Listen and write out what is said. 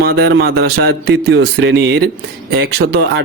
আমাদের মাদ্রাসার তৃতীয় শ্রেণীর 108।